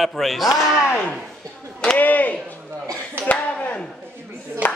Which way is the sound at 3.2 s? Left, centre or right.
Left.